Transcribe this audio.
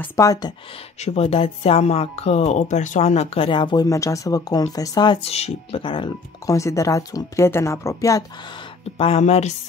Spate și vă dați seama că o persoană căreia voi mergea să vă confesați și pe care îl considerați un prieten apropiat, după aia a mers.